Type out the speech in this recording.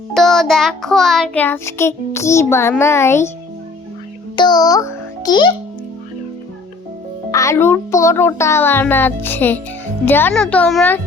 তো দেখো আর আজকে কি বানাই। তো কি আলুর পরোটা বানাচ্ছে, জানো তোমরা?